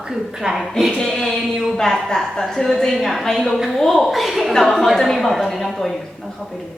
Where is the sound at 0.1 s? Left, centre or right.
Centre.